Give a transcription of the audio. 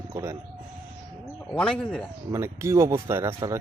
করেন? অনেকদিন ধরে। মানে কি অবস্থায় রাস্তাটা?